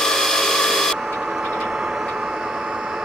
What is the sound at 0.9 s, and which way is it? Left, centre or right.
Vehicle, centre.